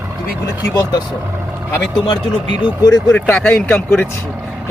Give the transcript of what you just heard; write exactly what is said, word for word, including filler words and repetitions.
তুমি এগুলো কি বলতেছো? আমি তোমার জন্য ভিডিও করে করে টাকা ইনকাম করেছি।